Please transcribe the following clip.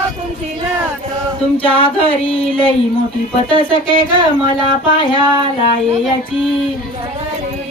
तुमची नथ. तुमच्या घरी लई मोठी पत सखे ग, मला पाह्याला याची.